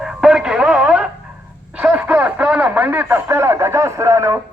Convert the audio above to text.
पण केवळ शस्त्र अस्त्रानं मंडित असलेल्या गजासुरानं.